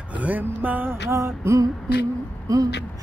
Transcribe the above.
In my heart.